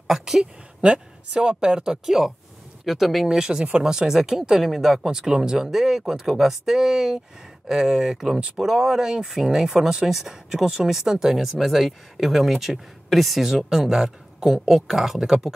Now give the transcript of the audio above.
Aqui, né? Se eu aperto aqui, ó, eu também mexo as informações aqui, então ele me dá quantos quilômetros eu andei, quanto que eu gastei, quilômetros por hora, enfim, né? Informações de consumo instantâneas, mas aí eu realmente preciso andar com o carro. Daqui a pouco.